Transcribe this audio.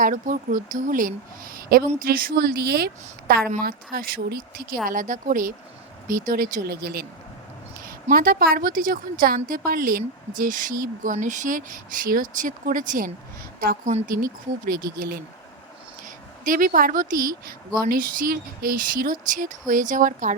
তার উপর ক্রুদ্ধ হলেন এবং ত্রিশূল দিয়ে তার মাথা শরীর থেকে আলাদা করে ভিতরে চলে গেলেন। মাতা পার্বতী যখন জানতে পারলেন যে শিব গণেশের শিরচ্ছেদ করেছেন, তখন তিনি খুব রেগে গেলেন। দেবী পার্বতী গণেশজির এই শিরচ্ছেদ হয়ে যাওয়ার কারণ।